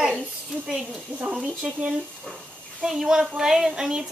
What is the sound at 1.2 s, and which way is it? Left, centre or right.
Speech, centre.